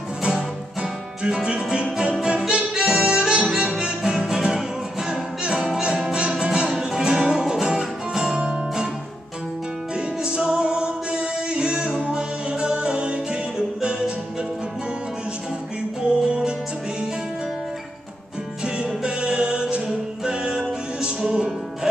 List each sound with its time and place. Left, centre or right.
1.2 s music: centre
10.2 s music: centre
16.0 s music: centre
18.8 s music: centre